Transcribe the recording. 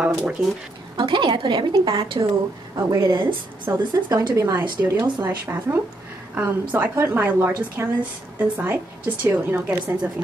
I'm working. Okay, I put everything back to where it is. So this is going to be my studio slash bathroom. So I put my largest canvas inside just to get a sense of,